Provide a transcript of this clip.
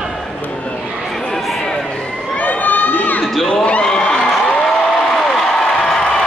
Leave the door open.